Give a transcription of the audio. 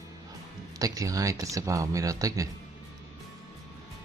Text thứ hai ta sẽ vào meta text này.